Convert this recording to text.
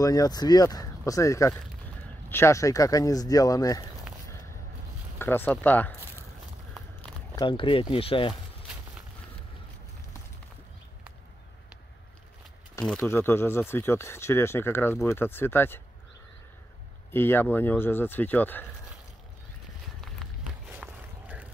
Яблоня цвет. Посмотрите, как чашей, как они сделаны. Красота конкретнейшая. Вот уже тоже зацветет. Черешня как раз будет отцветать. И яблоня уже зацветет.